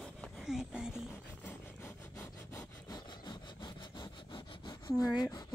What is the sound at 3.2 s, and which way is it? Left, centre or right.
Sawing, left.